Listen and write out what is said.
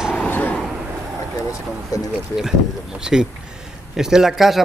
Sí, aquí a veces cuando he tenido fiesta. Sí. Esta es la casa.